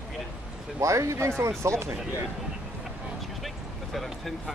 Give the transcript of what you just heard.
Why are you being so insulting, dude? Excuse me? I said I'm 10 times.